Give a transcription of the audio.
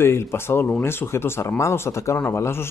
Del pasado lunes, sujetos armados atacaron a balazos